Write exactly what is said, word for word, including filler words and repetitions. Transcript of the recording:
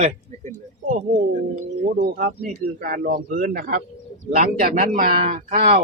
ไม่ขึ้นเลย โอ้โห ดูครับนี่คือการรองพื้นนะครับ หลังจากนั้นมาข้าว